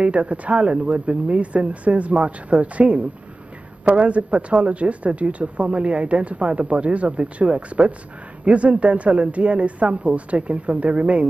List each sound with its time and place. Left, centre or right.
0.0 s speech: right